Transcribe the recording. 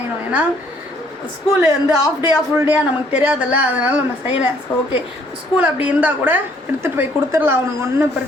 ஏன்னா ஸ்கூலு வந்து of டேயா full டேயா நமக்கு தெரியாதுல்ல, அதனால் நம்ம செய்யலை. So okay, school அப்படி இருந்தால் கூட எடுத்துகிட்டு போய் கொடுத்துடலாம், அவனுக்கு ஒன்றும்.